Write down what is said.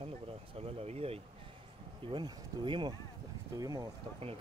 Para salvar la vida y bueno, estuvimos con el.